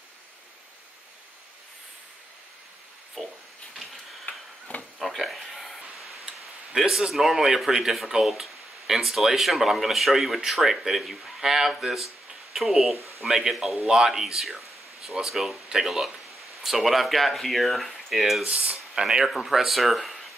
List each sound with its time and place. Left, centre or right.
3.2 s speech: centre
3.7 s tick-tock: centre
4.3 s a sound: left
4.9 s speech: centre
18.4 s speech: centre